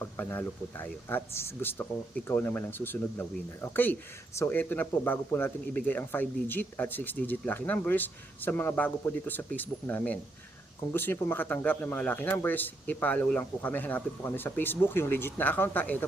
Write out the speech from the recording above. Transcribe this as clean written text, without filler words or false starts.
Makapagpanalo po tayo. At gusto ko, ikaw naman ang susunod na winner. Okay, so eto na po, bago po natin ibigay ang 5-digit at 6-digit lucky numbers sa mga bago po dito sa Facebook namin. Kung gusto niyo po makatanggap ng mga lucky numbers, i-follow lang po kami. Hanapin po kami sa Facebook, yung legit na account ha. Ito.